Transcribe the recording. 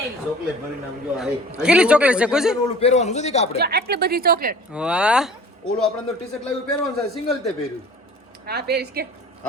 Chocolate ભરીને આમ જો આ એ. કેટલી ચોકલેટ છે, ખુશી? ઓલું પહેરવાનું છે દીક આપણે. જો આટલી બધી ચોકલેટ. વાહ. ઓલું આપણે અંદર ટી શર્ટ લાવ્યું પહેરવાનું છે, સિંગલ તે પહેર્યું. હા, પહેરીશ કે.